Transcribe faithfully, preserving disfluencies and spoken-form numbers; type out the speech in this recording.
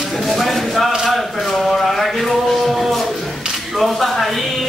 Un momento y tal, ¿sabes? Pero la verdad que luego, luego estás ahí.